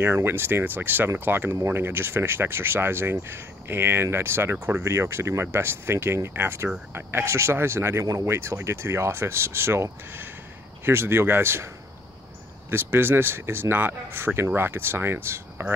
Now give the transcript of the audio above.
Aaron Wittenstein. It's like 7 o'clock in the morning. I just finished exercising and I decided to record a video because I do my best thinking after I exercise and I didn't want to wait till I get to the office. So here's the deal, guys. This business is not freaking rocket science, all right?